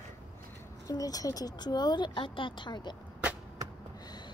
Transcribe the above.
I'm going to try to throw it at that target.